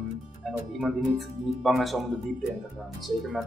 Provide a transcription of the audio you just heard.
En ook iemand die niet bang is om de diepte in te gaan. Zeker met